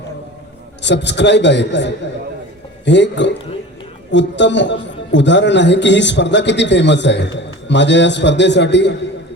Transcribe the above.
Subscribe आहेत. हे एक उत्तम उदाहरण आहे की ही स्पर्धा किती फेमस आहे. माझ्या या स्पर्धेसाठी.